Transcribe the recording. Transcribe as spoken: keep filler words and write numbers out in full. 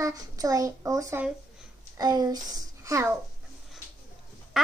Toy also help.